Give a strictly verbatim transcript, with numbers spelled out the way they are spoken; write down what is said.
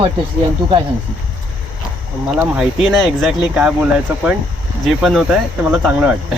वाटतं श्रेयन, तू काय सांगशील? मला माहिती नाही एक्झॅक्टली काय बोलायचं, पण जे पण होत आहे ते मला चांगलं वाटतं.